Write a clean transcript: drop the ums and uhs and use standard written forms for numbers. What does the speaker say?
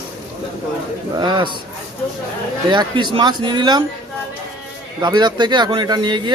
ব্যাস, এই এক পিস মাছ নিয়ে নিলাম দাবিদার থেকে। এখন এটা নিয়ে গিয়ে।